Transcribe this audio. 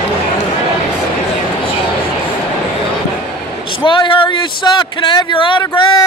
Schweiher, you suck! Can I have your autograph?